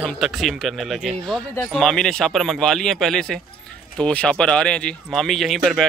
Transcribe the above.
हम तकसीम करने लगे। वो भी देखो। मामी ने शापर मंगवा लिए हैं पहले से, तो वो शापर आ रहे हैं जी। मामी यहीं पर बैठ।